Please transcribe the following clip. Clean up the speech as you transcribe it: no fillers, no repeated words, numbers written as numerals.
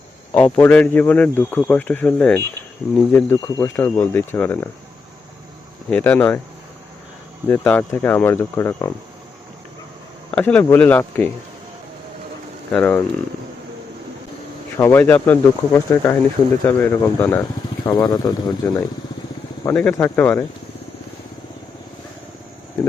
অপরের জীবনের দুঃখ কষ্ট শুনলে নিজের দুঃখ কষ্ট আর বলতে ইচ্ছে করে না। এটা নয় যে তার থেকে আমার দুঃখটা কম, আসলে বলে লাভ কি, কারণ সবাই যে আপনার দুঃখ কষ্টের কাহিনী শুনতে চাবে এরকম তো না, সবার অত ধৈর্য নাই, অনেকের থাকতে পারে। কিন্তু।